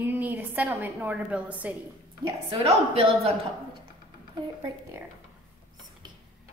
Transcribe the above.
You need a settlement in order to build a city. Yeah, so it all builds on top of it. Put it right there.